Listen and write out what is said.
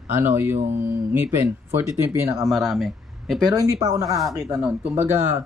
Ano, yung ngipin, 42 yung pinakamarami. Eh, pero hindi pa ako nakakakita noon. Kumbaga,